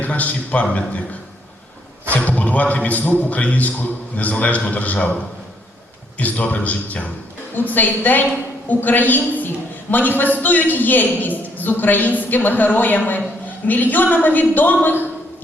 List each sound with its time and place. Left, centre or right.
0.0 s a man's voice: left
2.1 s a man's voice: left